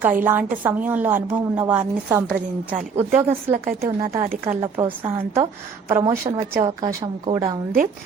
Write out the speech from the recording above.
ఇలాంటి సమయంలో అనుభవం ఉన్న వారిని సంప్రదించాలి. ఉద్యోగస్తులకైతే ఉన్నతాధికారుల ప్రోత్సాహంతో ప్రమోషన్ వచ్చే అవకాశం కూడా ఉంది.